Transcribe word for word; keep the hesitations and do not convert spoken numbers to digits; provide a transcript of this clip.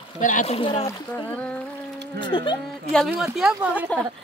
Espérate. Y al mismo tiempo.